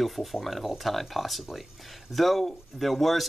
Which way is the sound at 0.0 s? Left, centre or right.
Centre.